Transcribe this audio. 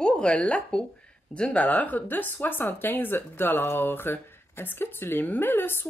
Pour la peau, d'une valeur de 75 $. Est-ce que tu les mets le soir?